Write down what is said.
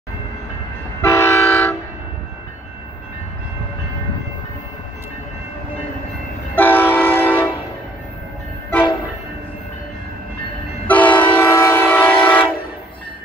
(no speech)